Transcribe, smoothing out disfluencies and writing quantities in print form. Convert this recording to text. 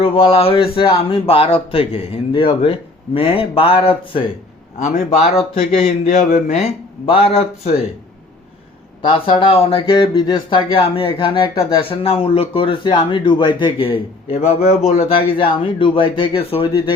বলা হয়েছে আমি ভারত থেকে, হিন্দি হবে মে ভারত সে। আমি ভারত থেকে, হিন্দি হবে মে ভারত সে। তাছাড়া অনেকে বিদেশ থাকে, আমি এখানে একটা দেশের নাম উল্লেখ করেছি, আমি দুবাই থেকে। এভাবেও বলে থাকি যে আমি দুবাই থেকে, সৌদি থেকে।